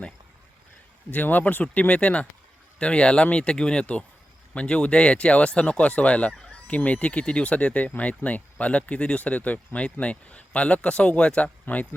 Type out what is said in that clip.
नाही. जेव्हा पण सुट्टी मिळते ना, तेव्हा याला मी इथे घेऊन येतो. म्हणजे उद्या याची अवस्था नको असं व्हायला की मेथी किती दिवसात येते माहीत नाही, पालक किती दिवसात येतोय माहीत नाही, पालक कसा उगवायचा माहीत नाही.